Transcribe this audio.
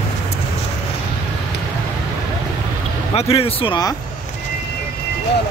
ما تريد الصورة ها؟ لا.